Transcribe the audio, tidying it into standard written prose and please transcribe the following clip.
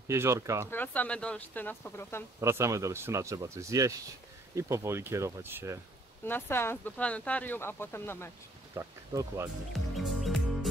Jeziorka. Wracamy do Olsztyna z powrotem. Wracamy do Olsztyna, trzeba coś zjeść i powoli kierować się na seans do planetarium, a potem na mecz. Tak, dokładnie.